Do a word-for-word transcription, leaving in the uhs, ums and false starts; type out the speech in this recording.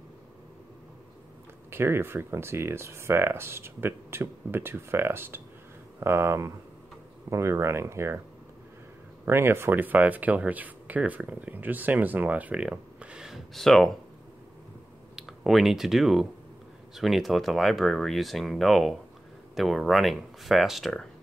Carrier frequency is fast, a bit too, a bit too fast. Um, what are we running here? Running at forty-five kilohertz carrier frequency, just the same as in the last video. So what we need to do is we need to let the library we're using know that we're running faster.